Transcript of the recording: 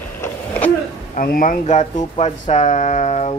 Ang mangga tupad sa.